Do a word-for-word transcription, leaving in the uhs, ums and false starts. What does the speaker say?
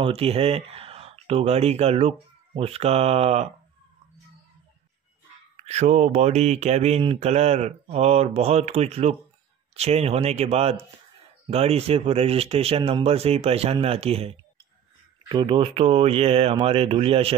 होती है तो गाड़ी का लुक, उसका show, body, cabin, colour और बहुत कुछ लुक चेंज होने के बाद गाड़ी सिर्फ रजिस्ट्रेशन नंबर से ही पहचान में आती है। तो दोस्तों, ये है हमारे धुलिया शहर।